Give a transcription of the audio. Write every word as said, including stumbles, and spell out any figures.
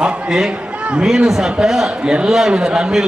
மீன் சாப்பிட்டா எல்லா வித நன்மைகளும்.